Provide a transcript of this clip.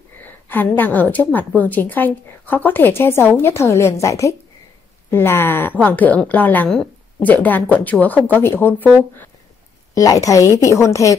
Hắn đang ở trước mặt Vương Chính Khanh, khó có thể che giấu, nhất thời liền giải thích. Là hoàng thượng lo lắng Diệu Đan quận chúa không có vị hôn phu, lại thấy vị hôn thê.